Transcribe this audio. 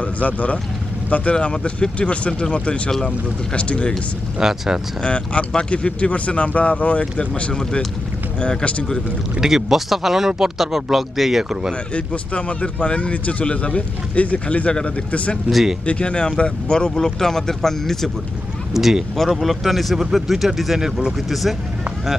যা ধরা, তাতে আমাদের 50%-এর মতো ইনশাল্লাহ আমাদের কাস্টিং হয়ে গেছে। আচ্ছা আচ্ছা। আর বাকি 50% আমরা আরও 1-1.5 মাসের মধ্যে কাস্টিং করে ফেলতে পারবো। এটা কি বস্তা ফালানোর পর তারপর ব্লক দিয়ে ইয়ে করবেন? এই বস্তা আমাদের পানির নিচে চলে যাবে। এই যে খালি জায়গাটা দেখতেছেন, জি, এখানে আমরা বড় ব্লকটা আমাদের পানির নিচে পড়বে। জি, বড় ব্লকটা নিচে পড়বে। দুইটা ডিজাইনের ব্লক হইতেছে।